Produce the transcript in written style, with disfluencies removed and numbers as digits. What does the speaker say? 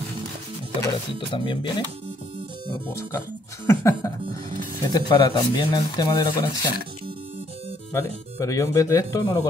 Este aparatito también viene. No lo puedo sacar. Este es para también el tema de la conexión, ¿vale? Pero yo en vez de esto no lo